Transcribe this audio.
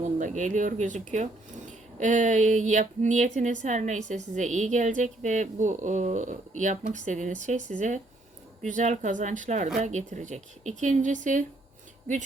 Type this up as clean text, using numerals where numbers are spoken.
Geliyor gözüküyor. Niyetiniz her neyse size iyi gelecek ve bu yapmak istediğiniz şey size güzel kazançlar da getirecek. İkincisi güç.